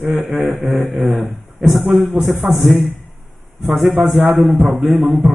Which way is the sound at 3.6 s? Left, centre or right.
Centre.